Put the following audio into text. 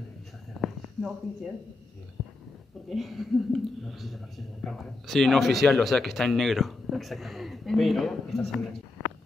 No oficial. Sí. ¿Por qué? No quisiste aparecer en la cámara. Sí, no oficial, o sea que está en negro. Exactamente. Pero estás en blanco.